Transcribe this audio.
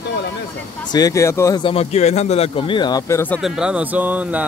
Sí, es que ya todos estamos aquí velando la comida, ¿va? Pero está temprano, son las